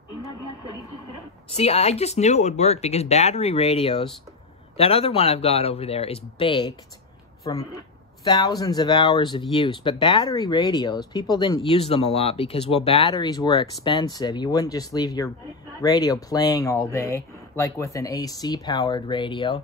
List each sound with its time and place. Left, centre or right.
1.5 s speech: centre